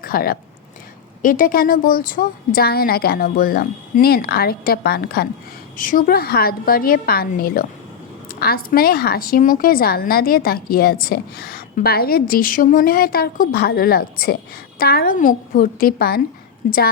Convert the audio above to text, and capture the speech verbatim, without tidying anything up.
খারাপ। এটা কেন বলছো? জানে না কেন বললাম। নেন আরেকটা পান খান। শুভ্র হাত বাড়িয়ে পান নিল। আসমানি হাসি মুখে জানলা দিয়ে তাকিয়ে আছে। বাইরের দৃশ্য মনে হয় তার খুব ভালো লাগছে। তারও মুখ ভর্তি পান। যা।